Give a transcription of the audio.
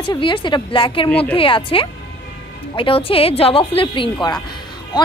আচ্ছা ভিউয়ার্স, এটা ব্ল্যাকের মধ্যেই আছে, এটা হচ্ছে জবা ফুলের প্রিন্ট করা।